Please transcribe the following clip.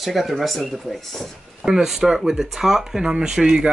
Check out the rest of the place. I'm gonna start with the top and I'm gonna show you guys.